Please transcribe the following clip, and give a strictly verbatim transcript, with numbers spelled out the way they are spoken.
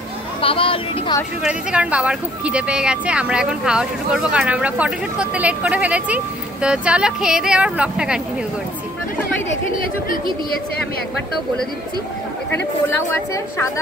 বাবা অলরেডি খাওয়া শুরু করে দিয়েছে, কারণ বাবার খুব খিদে পেয়ে গেছে। আমরা এখন খাওয়া শুরু করবো, কারণ আমরা ফটোশুট করতে লেট করে ফেলেছি। তো চলো খেয়ে দিয়ে আবার ব্লগটা কন্টিনিউ করছি। তোমরা তো সবাই দেখে নিয়েছো কি কি দিয়েছে, আমি একবার তাও বলে দিচ্ছি। এখানে পোলাও আছে, সাদা।